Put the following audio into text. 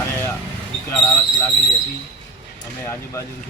મારે વિકરાળ આગ લાગેલી હતી. અમે આજુબાજુ.